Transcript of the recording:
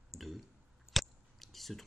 2 qui se trouve.